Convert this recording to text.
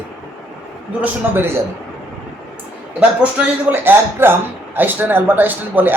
দুটো শূন্য বেড়ে যাবে। এবার প্রশ্ন যদি বলে 1 গ্রাম, আইনস্টাইন, অ্যালবার্ট আইনস্টাইন বলে।